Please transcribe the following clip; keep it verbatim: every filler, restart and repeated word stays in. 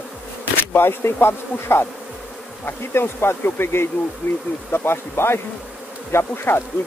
Embaixo tem quadros puxados. Aqui tem uns quadros que eu peguei do, do, do, da parte de baixo, já puxado.